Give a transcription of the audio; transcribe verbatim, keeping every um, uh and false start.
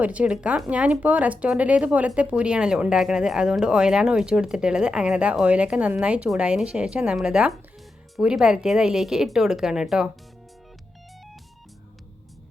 പൊരിച്ചെടുക്കാം. ഞാനിപ്പോൾ റെസ്റ്റോറൻറ്റിലേത് പോലത്തെ പൂരിയാണല്ലോ ഉണ്ടാക്കുന്നത്, അതുകൊണ്ട് ഓയിലാണ് ഒഴിച്ചു കൊടുത്തിട്ടുള്ളത്. അങ്ങനെ ദാ ഓയിലൊക്കെ നന്നായി ചൂടായതിന് ശേഷം നമ്മളിതാ പൂരി പരത്തിയത് അതിലേക്ക് ഇട്ട് കൊടുക്കുകയാണ് കേട്ടോ.